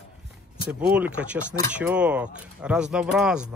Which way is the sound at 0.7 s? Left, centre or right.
Centre.